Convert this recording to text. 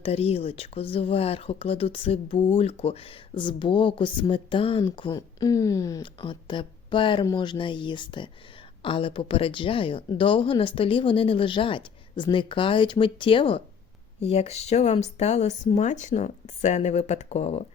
Тарілочку, зверху кладу цибульку, збоку сметанку. От тепер можна їсти. Але попереджаю, довго на столі вони не лежать, зникають миттєво. Якщо вам стало смачно, це не випадково.